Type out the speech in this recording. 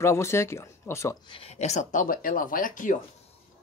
Pra você aqui, ó. Olha só. Essa tábua, ela vai aqui, ó.